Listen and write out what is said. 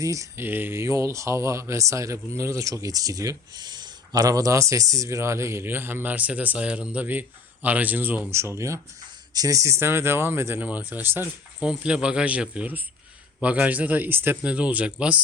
Değil, yol, hava vesaire bunları da çok etkiliyor. Araba daha sessiz bir hale geliyor. Hem Mercedes ayarında bir aracınız olmuş oluyor. Şimdi sisteme devam edelim arkadaşlar. Komple bagaj yapıyoruz. Bagajda da istepnede olacak bas.